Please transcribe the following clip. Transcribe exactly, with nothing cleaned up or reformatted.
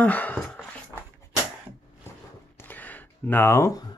Now.